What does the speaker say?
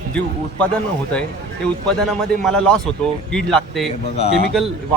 जे उत्पादन होत आहे ते उत्पादनामध्ये मला लॉस होतो, कीड लागते, हे बघा. केमिकल.